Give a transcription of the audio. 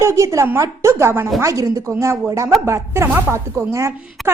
ஆரோக்கியத்துல மட்டும் கவனமா இருந்துக்கோங்க. உடம்ப பத்திரமா பாத்துக்கோங்க.